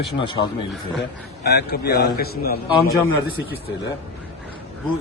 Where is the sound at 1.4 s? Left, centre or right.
Left.